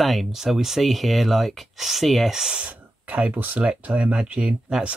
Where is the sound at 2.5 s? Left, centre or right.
Right.